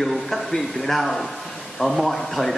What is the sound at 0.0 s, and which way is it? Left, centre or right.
A man's voice, centre.